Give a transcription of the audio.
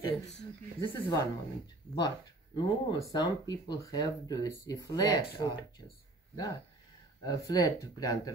This is one moment. But no, some people have, do you see, flat arches. Да, flat plantar.